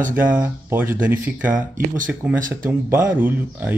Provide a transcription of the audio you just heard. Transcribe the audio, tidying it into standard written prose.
Rasgar, pode danificar e você começa a ter um barulho aí.